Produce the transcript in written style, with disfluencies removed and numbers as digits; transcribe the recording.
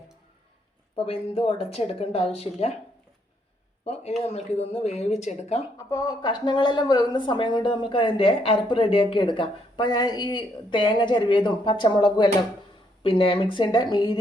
അപ്പോൾ വെന്ത് ഉടച്ചെടുക്കേണ്ട ആവശ്യമില്ല. അപ്പോൾ ഇനി നമ്മൾക്കിതൊന്ന് വേവിച്ചെടുക്കാം. അപ്പോൾ കഷ്ണങ്ങളെല്ലാം വേവുന്ന സമയം കൊണ്ട് നമുക്ക് അതിന്റെ അരപ്പ് റെഡിയാക്കി എടുക്കാം. അപ്പോൾ ഞാൻ ഈ തേങ്ങ ചെരുവിയതും പച്ചമുളകും എല്ലാം പിന്നെ മിക്സിന്റെ.